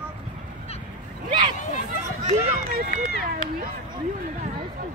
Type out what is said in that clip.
Die jongen is goed, hè, Die jongen daar, hij is goed.